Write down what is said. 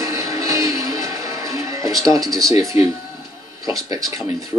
I was starting to see a few prospects coming through.